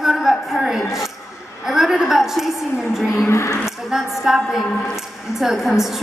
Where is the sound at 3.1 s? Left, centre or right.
Left.